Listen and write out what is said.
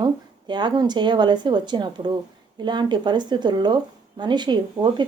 త్యాగం చేయవలసి వచ్చినప్పుడు. ఇలాంటి పరిస్థితుల్లో మనిషి ఓపిక.